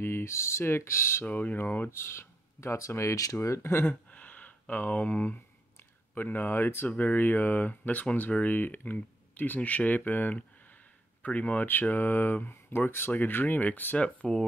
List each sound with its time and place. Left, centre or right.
0.0 s speech: left
1.2 s speech: left
1.9 s speech: left
3.3 s speech: left
4.1 s a sound: left
6.1 s speech: left